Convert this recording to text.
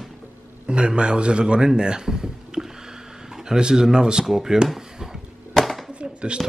No male's ever gone in there. Now this is another scorpion. This